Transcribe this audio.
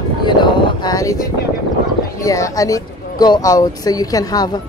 You know, and it, yeah, and it go out so you can have.